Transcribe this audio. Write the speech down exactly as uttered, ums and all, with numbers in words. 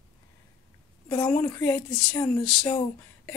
But I want to create this channel to show.